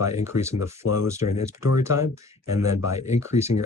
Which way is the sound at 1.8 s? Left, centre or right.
Centre.